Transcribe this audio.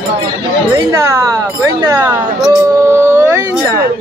Govinda Govinda Govinda.